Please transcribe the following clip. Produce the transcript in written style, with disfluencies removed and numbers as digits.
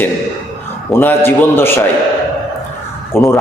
ওনার জীবন দশায় কোনো।